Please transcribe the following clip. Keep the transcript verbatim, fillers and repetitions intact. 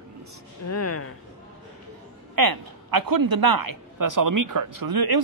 Mm. And I couldn't deny that I saw the meat curtains, because it was